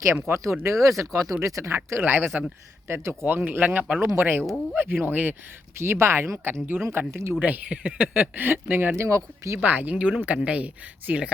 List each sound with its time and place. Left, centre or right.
0.0 s speech: right
0.6 s speech: right
1.7 s speech: right
3.2 s speech: right
4.0 s speech: right
5.8 s speech: right
7.1 s speech: right
7.4 s speech: right
7.9 s speech: right
9.0 s speech: right
9.6 s speech: right